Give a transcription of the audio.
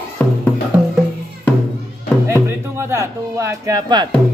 Berhitung ta? Tua gapat.